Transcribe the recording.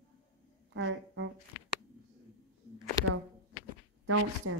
Alright, oh. Go. Don't stand.